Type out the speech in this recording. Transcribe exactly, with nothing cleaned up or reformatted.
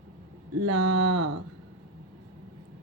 லா.